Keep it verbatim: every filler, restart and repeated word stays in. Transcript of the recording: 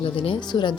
Surat.